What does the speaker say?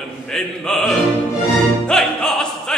Männer, nein, das sei.